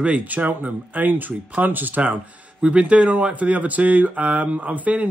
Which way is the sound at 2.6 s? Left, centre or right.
Right.